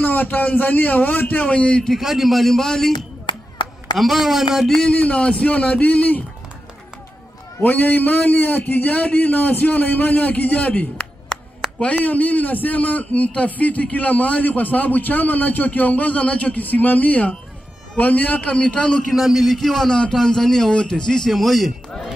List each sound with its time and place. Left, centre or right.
0.0 s a man's voice: left
1.4 s a man's voice: left
2.0 s a man's voice: centre
4.0 s a man's voice: centre
4.9 s a man's voice: left
7.6 s a man's voice: left
12.0 s a man's voice: left
18.4 s a man's voice: left
19.1 s a man's voice: centre